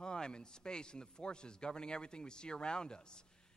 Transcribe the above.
Time and space and the forces governing everything we see around us.